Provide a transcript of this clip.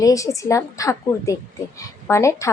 এসেছিলাম ঠাকুর দেখতে, মানে।